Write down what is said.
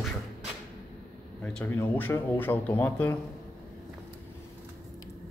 Ușă. Aici vine o ușă, o ușă automată.